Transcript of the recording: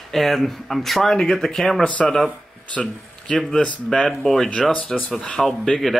And I'm trying to get the camera set up to give this bad boy justice with how big it